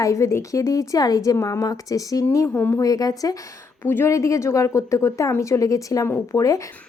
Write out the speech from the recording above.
লাইভে দেখিয়ে দিয়েছি। আর এই যে মা মাখছে সিন্নি, হোম হয়ে গেছে। পুজোর এদিকে জোগাড় করতে করতে আমি চলে গেছিলাম উপরে।